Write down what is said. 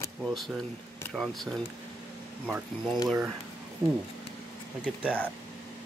Wilson, Johnson, Mark Mueller. Ooh, look at that.